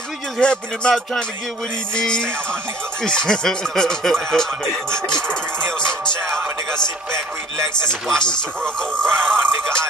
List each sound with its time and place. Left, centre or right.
0.4 s speech: centre
7.1 s speech: right
7.9 s speech: centre